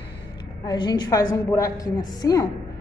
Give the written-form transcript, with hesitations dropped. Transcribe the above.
Aí a gente faz um buraquinho assim, ó.